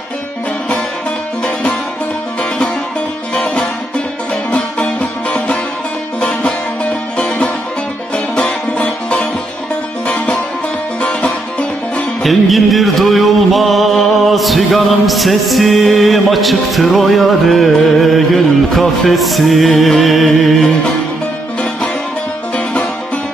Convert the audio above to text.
Engindir duyulmaz figanım sesim, açıktır o yare gönül kafesim.